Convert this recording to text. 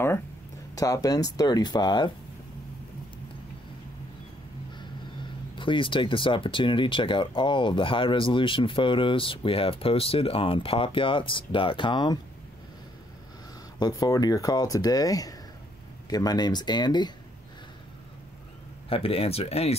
Top end's 35. Please take this opportunity, check out all of the high-resolution photos we have posted on popyachts.com. Look forward to your call today. Again, my name's Andy. Happy to answer any